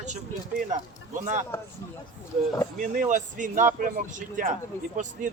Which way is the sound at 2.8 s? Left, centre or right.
Right.